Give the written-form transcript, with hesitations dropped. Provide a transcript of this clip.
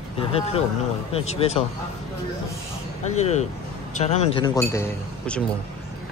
할 필요가 없는 거예요. 그냥 집에서 할 일을 잘 하면 되는 건데 굳이 뭐.